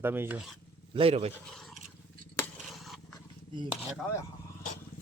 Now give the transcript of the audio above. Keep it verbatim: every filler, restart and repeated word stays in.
તમે જો લઈ રહ્યો ભાઈ. એ મેક આવે. હા.